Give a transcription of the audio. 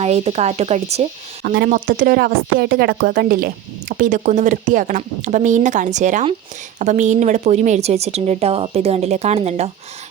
മഴയത്ത് കാറ്റൊക്കെ അടിച്ച് അങ്ങനെ മൊത്തത്തിലൊരവസ്ഥയായിട്ട് കിടക്കുക, കണ്ടില്ലേ. അപ്പോൾ ഇതൊക്കെ ഒന്ന് വൃത്തിയാക്കണം. അപ്പോൾ മീനിനെ കാണിച്ചു തരാം. അപ്പോൾ മീനിന് ഇവിടെ പൊരി മേടിച്ച് വെച്ചിട്ടുണ്ട് കേട്ടോ. അപ്പോൾ ഇത് കണ്ടില്ലേ, കാണുന്നുണ്ടോ?